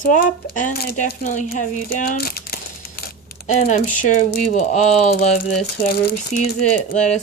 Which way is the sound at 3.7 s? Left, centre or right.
Left.